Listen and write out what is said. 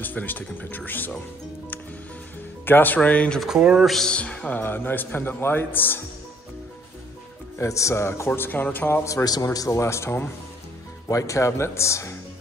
Just finished taking pictures, so. Gas range, of course, nice pendant lights. It's quartz countertops, very similar to the last home. White cabinets.